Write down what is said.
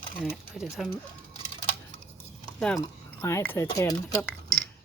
เนี่ยเราจะทำ ด้ามไม้ใส่แทนครับ